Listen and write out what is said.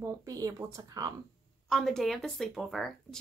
Won't be able to come. On the day of the sleepover,